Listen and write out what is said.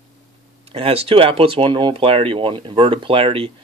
It has two outputs, one normal polarity, one inverted polarity.